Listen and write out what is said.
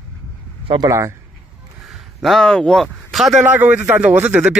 上不来。然后他在那个位置站着，我是走在边。